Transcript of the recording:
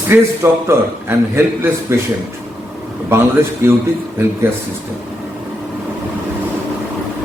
Stress doctor and helpless patient, Bangladesh chaotic health care system.